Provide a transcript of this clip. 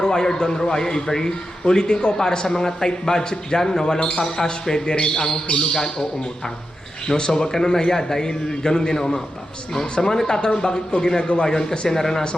Ruaya or Don Ruaya Aviary. Ulitin ko, para sa mga tight budget dyan na walang pang cash, pwede rin ang hulugan o umutang. No, so wag ka na mahiya dahil ganun din ako, mga paps. No? Sa mga nagtatanong bakit ko ginagawa yon, kasi naranasan